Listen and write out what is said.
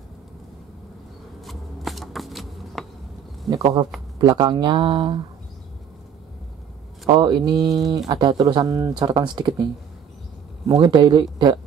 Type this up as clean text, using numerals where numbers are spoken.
Ini cover belakangnya. Oh, ini ada tulisan coretan sedikit nih. Mungkin dari